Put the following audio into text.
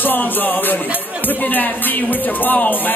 Songs already. Looking at me with your ball, man.